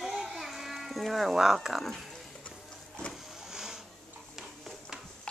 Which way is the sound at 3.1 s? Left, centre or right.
Centre.